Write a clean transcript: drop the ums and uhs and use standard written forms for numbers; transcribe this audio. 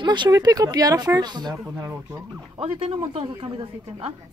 Ma, should we pick up Yara first? Le voy a poner algo aquí abajo. Oh, sí, tiene un montón de esas camisas. Sí, tiene. Ah.